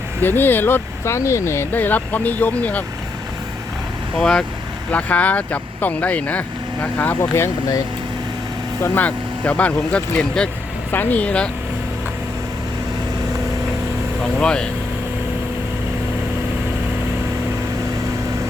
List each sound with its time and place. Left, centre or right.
0.2 s speech: left
4.2 s speech: centre
7.2 s speech: left
9.0 s speech: centre
10.9 s speech: left
14.3 s speech: centre